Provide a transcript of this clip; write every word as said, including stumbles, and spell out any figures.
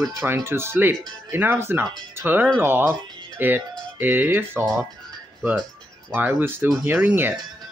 We're trying to sleep. Enough is enough. Turn it off. It is off. But why we still hearing it?